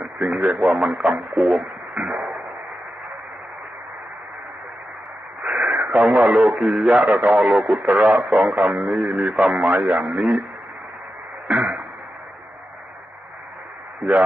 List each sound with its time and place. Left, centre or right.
0.0 s speech: right
5.4 s speech: right
9.7 s speech: right
11.4 s throat clearing: right